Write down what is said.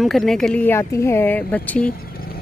करने के लिए आती है बच्ची।